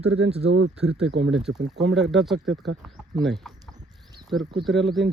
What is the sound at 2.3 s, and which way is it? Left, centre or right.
Speech, right.